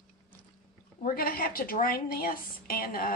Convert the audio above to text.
We're going to have to drain this and